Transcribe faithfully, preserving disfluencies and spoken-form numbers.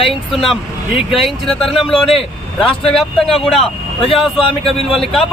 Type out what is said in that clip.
గ్రహిస్తున్నాం. ఈ గ్రహించిన తరుణంలోనే రాష్ట్ర వ్యాప్తంగా కూడా ప్రజాస్వామిక విలువల్ని కాపాడు.